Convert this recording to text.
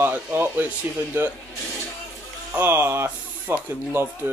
Oh, wait, see if I can do it. Oh, I fucking love doing.